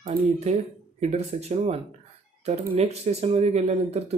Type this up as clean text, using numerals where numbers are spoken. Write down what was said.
आणि इथे header section 1. तर नेक्स्ट सेशनमध्ये गेल्यानंतर.